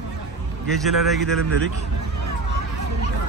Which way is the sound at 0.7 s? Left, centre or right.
Centre.